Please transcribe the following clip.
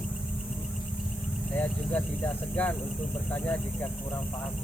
Saya juga tidak segan untuk bertanya jika kurang paham.